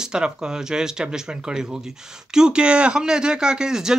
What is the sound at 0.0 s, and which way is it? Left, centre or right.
Speech, centre.